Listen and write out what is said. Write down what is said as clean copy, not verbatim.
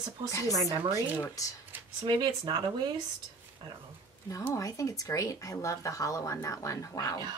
Supposed to be my memory. Cute. So maybe it's not a waste. I don't know. No, I think it's great. I love the hollow on that one. Wow.